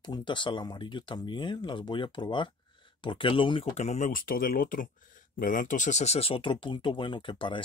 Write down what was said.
Puntas al amarillo también, las voy a probar, porque es lo único que no me gustó del otro, ¿verdad? Entonces ese es otro punto bueno, que para